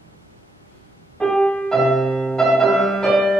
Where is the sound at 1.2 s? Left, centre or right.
Centre.